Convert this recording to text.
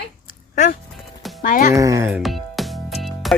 ฮะ ไปแล้ว นั่น